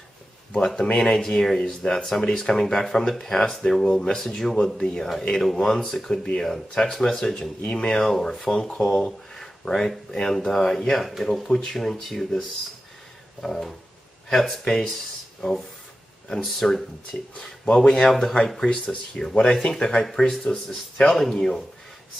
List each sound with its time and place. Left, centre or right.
0.9 s speech: centre
8.0 s speech: centre
16.3 s speech: centre